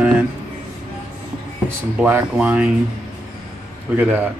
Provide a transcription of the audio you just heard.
Some black line. Look at that.